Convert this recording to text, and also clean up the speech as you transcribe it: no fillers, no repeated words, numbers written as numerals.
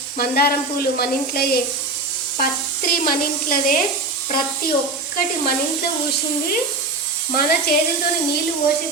మందారం పూలు మన ఇంట్లోయే, పత్రి మన ఇంట్లోదే, ప్రతి ఒక్కటి మన ఇంట్లో పూసింది, మన చేతులతో నీళ్ళు పోసి.